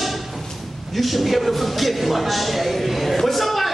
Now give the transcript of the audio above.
You should be able to forgive much. When somebody